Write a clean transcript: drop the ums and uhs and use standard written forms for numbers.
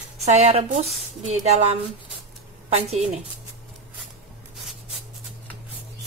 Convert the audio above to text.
Saya rebus di dalam panci ini.